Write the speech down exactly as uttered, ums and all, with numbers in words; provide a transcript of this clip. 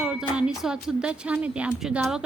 आवडतो आणि स्वादसुद्धा छान येते. आमच्या गावाकडे.